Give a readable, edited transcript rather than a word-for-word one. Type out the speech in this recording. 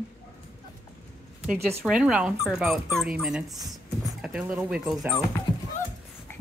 They just ran around for about 30 minutes, got their little wiggles out.